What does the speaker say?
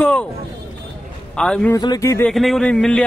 को मतलब कि देखने को नहीं मिल।